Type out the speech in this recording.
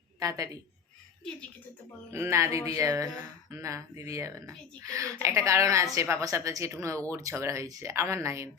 তাড়াতাড়ি। দিদিকে যেতে বলো। না, দিদি যাবে না, না দিদি যাবে না। দিদিকে যেতে একটা কারণ আছে, পাপার সাথে আজকে একটু ওর ঝগড়া হয়েছে, আমার না কিন্তু।